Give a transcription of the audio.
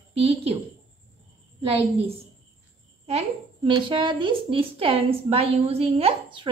PQ like this, and measure this distance by using a